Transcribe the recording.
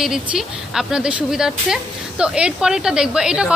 দিচ্ছি আপনাদের সুবিধার্থে। তো এরপর এটা দেখবো, এটা।